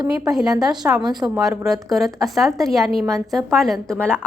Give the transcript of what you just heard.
तुम्ही पहिल्यांदा श्रावण सोमवार व्रत करत असाल तर या नियमांचं पालन तुम्हाला.